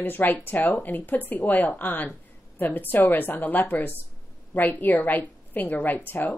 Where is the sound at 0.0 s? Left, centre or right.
Left.